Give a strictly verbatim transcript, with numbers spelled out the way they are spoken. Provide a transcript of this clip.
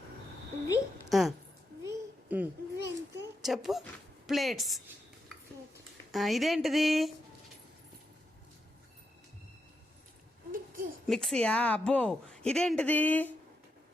ఆ, ఉమ్. చెప్పు. ప్లేట్స్. ఆ, ఇదేంటిది? మిక్సీయా? అబ్బో, ఇదేంటిది?